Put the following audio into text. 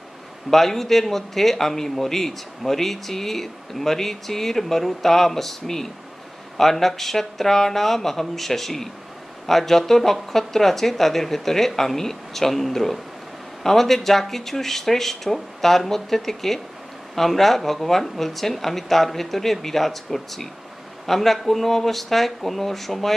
বায়ুদের মধ্যে আমি মরীচ, মরীচির মরুতামস্মি, আর নক্ষত্রাণামহম শশী, আর যত নক্ষত্র আছে তাদের ভেতরে আমি চন্দ্র। আমাদের যা কিছু শ্রেষ্ঠ তার মধ্যে থেকে আমরা, ভগবান বলছেন আমি তার ভেতরে বিরাজ করছি। আমরা কোনো অবস্থায় কোনো সময়।